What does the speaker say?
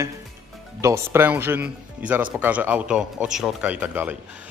Do sprężyn i zaraz pokażę auto od środka i tak dalej.